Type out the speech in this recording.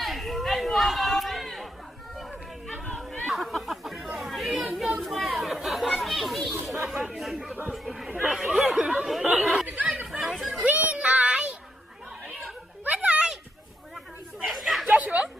Green light. Red light. Joshua.